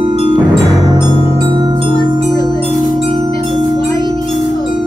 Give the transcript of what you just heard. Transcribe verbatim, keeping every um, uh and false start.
'Twas Gryllus, and the sliding toad.